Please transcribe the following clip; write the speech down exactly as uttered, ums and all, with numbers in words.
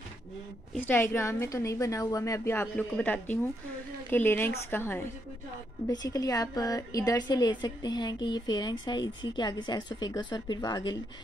इस डायग्राम में तो नहीं बना हुआ, मैं अभी आप लोग को बताती हूँ कि लेरिंक्स कहाँ है। बेसिकली आप इधर से ले सकते हैं कि ये फेरेंक्स है, इसी के आगे से एसोफेगस और फिर वो आगे।